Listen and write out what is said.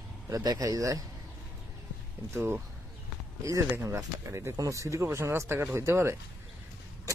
এটা দেখাই যায়। কিন্তু এই যে দেখেন রাস্তাঘাট, এটা কোনো সিটি কর্পোরেশন রাস্তাঘাট হইতে পারে?